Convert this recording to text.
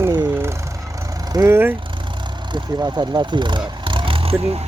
นี่ เฮ้ย จะสิว่าซั่นว่าซี่แหละ เป็น